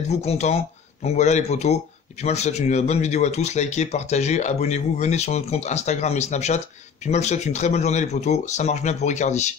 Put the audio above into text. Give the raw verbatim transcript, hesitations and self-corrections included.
Êtes-vous content? Donc voilà les potos. Et puis moi je vous souhaite une bonne vidéo à tous. Likez, partagez, abonnez-vous, venez sur notre compte Instagram et Snapchat. Puis moi je vous souhaite une très bonne journée les potos. Ça marche bien pour Icardi.